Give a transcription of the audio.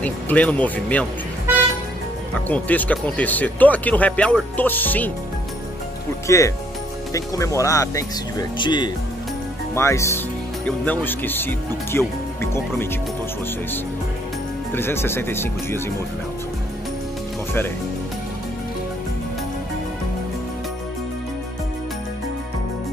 Em pleno movimento. Aconteça o que acontecer. Tô aqui no Happy Hour, tô sim. Porque tem que comemorar, tem que se divertir. Mas eu não esqueci do que eu me comprometi com todos vocês. 365 dias em movimento. Confere aí.